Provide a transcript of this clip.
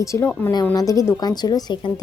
ছিল, মানে ওনাদেরই দোকান ছিল, সেখান।